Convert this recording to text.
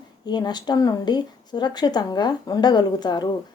ఈ నష్టం నుండి సురక్షితంగా ఉండగలుగుతారు.